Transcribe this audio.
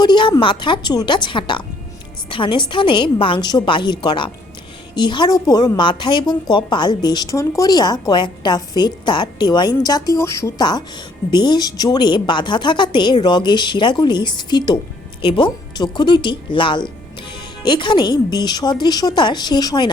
করিয়া মাথার চুলটা ছাঁটা, স্থানে স্থানে মাংস বাহির করা, ইহার ওপর মাথা এবং কপাল বেষ্টন করিয়া কয়েকটা ফেরতা টেওয়াইন জাতীয় সুতা বেশ জোরে বাঁধা থাকাতে রগের শিরাগুলি স্ফীত এবং চক্ষু দুইটি লাল। এখানে বিসদৃশ্যতার শেষ হয় না।